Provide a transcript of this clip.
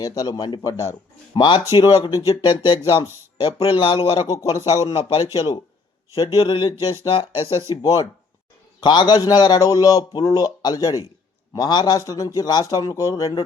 నేతలు మండిపడ్డారు. మార్చి 21 నుంచి 10th exams, April 4 వరకు కొనసాగనున్న పరీక్షలు షెడ్యూల్ రిలీజ్ చేసిన ఎస్ఎస్సి బోర్డు. కాగజ్ నగర్ అడవుల్లో పులులు అలజడి. మహారాష్ట్ర నుంచి రాష్ట్రంలో 2.